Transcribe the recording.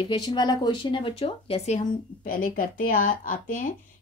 वाला क्वेश्चन है बच्चों, जैसे हम पहले करते आते हैं।